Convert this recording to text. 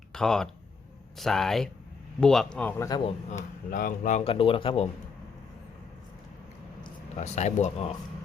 ถอด สายบวกออกนะครับผมลองกันดูนะครับผม ถอดสายบวกออก